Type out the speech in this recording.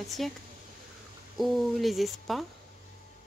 ياك، و les espas.